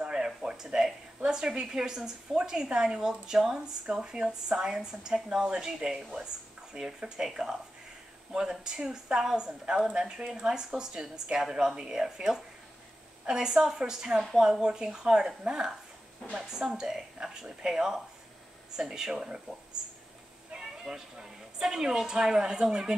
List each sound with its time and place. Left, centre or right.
0.0 s a sound: centre
2.3 s speech: centre
8.3 s speech: centre
20.5 s speech: centre